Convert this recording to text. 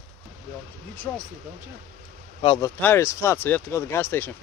You trust it, don't you? Well, the tire is flat, so you have to go to the gas station.